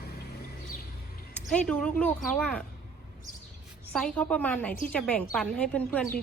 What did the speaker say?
ให้ดูลูกๆเขาว่า ไซส์เขาประมาณไหนที่จะแบ่งปันให้เพื่อนๆ